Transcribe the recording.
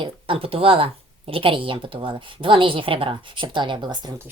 Ампутувала, лікарі її ампутували два нижніх ребра, щоб талія була стрункіша.